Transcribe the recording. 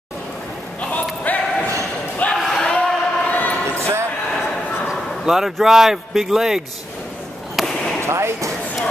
Get set. A lot of drive, big legs. Tight.